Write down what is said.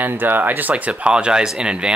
And I just like to apologize in advance.